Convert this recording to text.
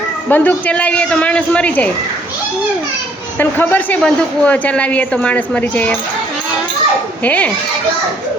બંદૂક ચલાવીએ તો માણસ મરી જાય. તને ખબર છે બંદૂક ચલાવીએ તો માણસ મરી જાય એમ? હે?